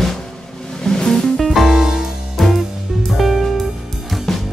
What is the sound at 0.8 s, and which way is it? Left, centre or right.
Music, centre.